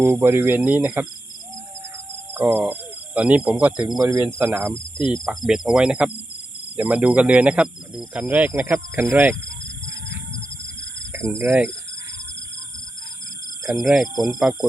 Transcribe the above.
บริเวณนี้นะครับ ก็ตอนนี้ผมก็ถึงบริเวณสนามที่ปักเบ็ดเอาไว้นะครับ เดี๋ยวมาดูกันเลยนะครับ มาดูคันแรกนะครับ คันแรก คันแรก คันแรกผลปรากฏ